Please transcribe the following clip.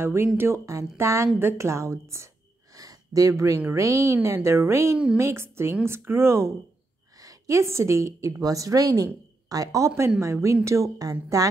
Window and thanked the clouds. They bring rain and the rain makes things grow. Yesterday it was raining. I opened my window and thanked.